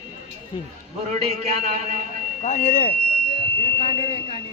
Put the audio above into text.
बोरोडे, क्या नाम है? कान्हेरे. कान्हेरे.